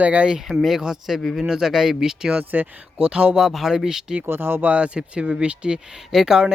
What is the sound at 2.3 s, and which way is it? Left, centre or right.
Speech, right.